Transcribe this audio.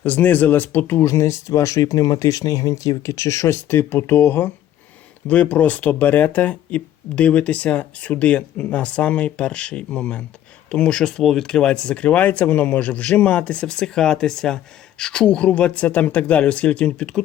Знизилась потужність вашої пневматичної гвинтівки чи щось типу того, ви просто берете і дивитеся сюди на самий перший момент. Тому що ствол відкривається, закривається, воно може вжиматися, всихатися, щухруватися там і так далі, оскільки він під